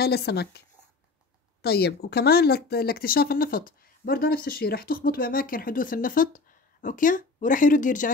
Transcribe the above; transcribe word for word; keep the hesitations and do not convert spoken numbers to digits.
لسمك. طيب، وكمان لاكتشاف النفط برضه نفس الشيء، رح تخبط بأماكن حدوث النفط، okay، وراح يرد يرجع.